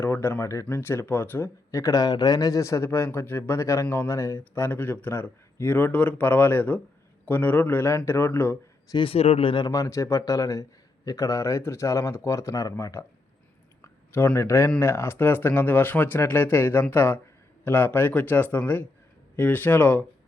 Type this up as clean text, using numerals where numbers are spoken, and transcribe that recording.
Road అనమాట. ఇటు నుంచి వెళ్ళిపోవచ్చు. ఇక్కడ డ్రైనేజీ సదుపాయం కొంచెం ఇబ్బందికరంగా ఉందని స్థానికులు చెప్తున్నారు. ఈ రోడ్డు వరకు పర్వాలేదు. కొన్ని రోడ్లు, ఇలాంటి రోడ్లు సీసీ రోడ్లు నిర్మాణం చేపట్టాలని ఇక్కడ రైతులు చాలామంది కోరుతున్నారనమాట. చూడండి, డ్రైన్ అస్తవ్యస్తంగా ఉంది. వర్షం వచ్చినట్లయితే ఇదంతా ఇలా పైకి వచ్చేస్తుంది. ఈ విషయంలో.